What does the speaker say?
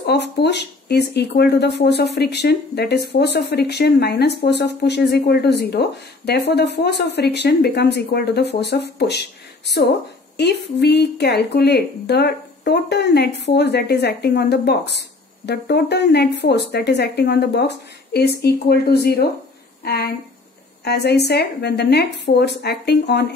Of push is equal to the force of friction, that is force of friction minus force of push is equal to 0. Therefore, the force of friction becomes equal to the force of push. So, if we calculate the total net force that is acting on the box, the total net force that is acting on the box is equal to 0. And as I said, when the net force acting on